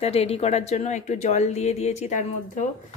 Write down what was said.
Ready করার জন্য একটু জল দিয়ে দিয়েছি তার মধ্যেও।